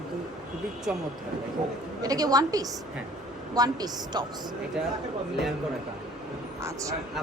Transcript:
কিন্তু খুবই চমৎকার, দেখেন। এটা কি ওয়ান পিস? হ্যাঁ। One piece tops. এটা লেয়ার করা কাপড়। আচ্ছা।